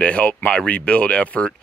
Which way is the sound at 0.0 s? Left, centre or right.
Left.